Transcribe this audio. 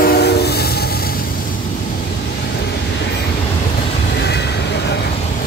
(no speech)